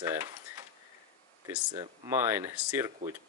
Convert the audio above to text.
This main circuit.